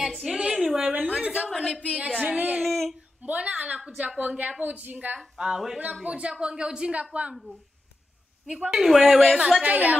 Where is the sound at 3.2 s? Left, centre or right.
Right.